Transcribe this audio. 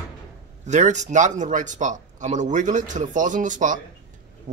There it's not in the right spot. I'm going to wiggle it till it falls in the spot.